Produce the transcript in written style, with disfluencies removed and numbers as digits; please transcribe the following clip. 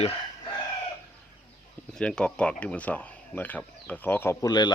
เสียงกอกๆ อยู่มื้อเช้านะครับ ก็ขอขอบคุณหลายๆ